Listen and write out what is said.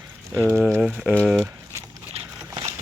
เออ เออ